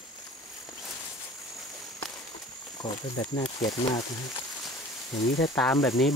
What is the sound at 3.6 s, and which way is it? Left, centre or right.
Speech, centre.